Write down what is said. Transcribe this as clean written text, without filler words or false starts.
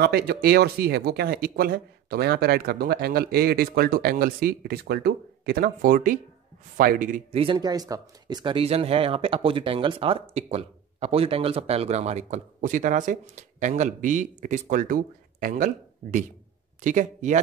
पे जो ए और सी है वो क्या है, इक्वल है, तो मैं यहाँ पे राइट कर दूंगा angle A it is equal to angle C it is equal to कितना, 45 डिग्री। रीजन क्या है इसका, इसका रीजन है यहाँ पे opposite angles are equal, opposite angles of parallelogram are equal. उसी तरह से angle B it is equal to angle D, ठीक है। ये।